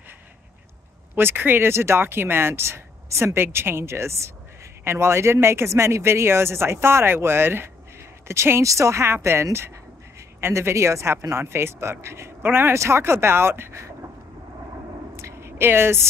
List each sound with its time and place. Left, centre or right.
1.1 s speech: right
8.6 s speech: right
12.7 s speech: right
15.1 s a sound: right